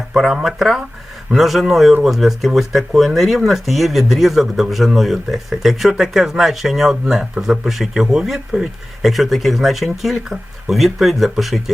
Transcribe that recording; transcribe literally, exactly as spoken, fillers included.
Параметра множиною розв'язків ось такої нерівності є відрізок довжиною десять. Якщо таке значення одне, то запишіть його у відповідь. Якщо таких значень кілька, у відповідь запишіть.